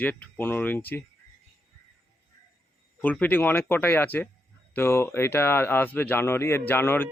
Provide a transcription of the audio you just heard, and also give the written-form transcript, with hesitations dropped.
Jet 15 ইঞ্চি ফুল fitting অনেক কটাই আছে। তো এটা আসবে জানুয়ারি, এর জানুয়ারি।